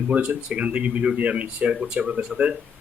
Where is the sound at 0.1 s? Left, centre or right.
Centre.